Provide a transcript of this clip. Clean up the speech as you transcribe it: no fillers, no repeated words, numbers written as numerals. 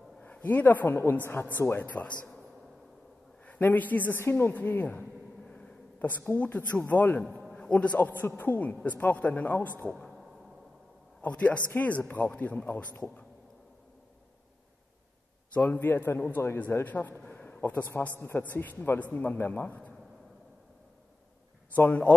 Jeder von uns hat so etwas. Nämlich dieses Hin und Her, das Gute zu wollen und es auch zu tun. Es braucht einen Ausdruck. Auch die Askese braucht ihren Ausdruck. Sollen wir etwa in unserer Gesellschaft auf das Fasten verzichten, weil es niemand mehr macht? Sollen